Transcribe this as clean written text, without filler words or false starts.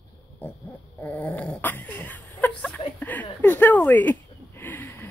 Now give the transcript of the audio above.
Louie.